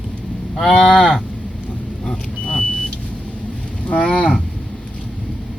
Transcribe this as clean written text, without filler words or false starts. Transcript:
Ah. Ah. Ah.